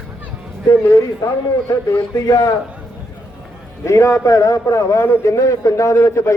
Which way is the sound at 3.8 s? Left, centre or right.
Left.